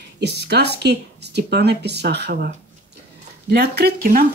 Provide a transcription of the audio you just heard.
Из сказки Степана Писахова. Для открытки нам